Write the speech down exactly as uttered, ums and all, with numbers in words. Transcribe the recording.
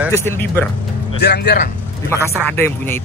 Justin Bieber. Jarang-jarang. Di Makassar ada yang punya itu.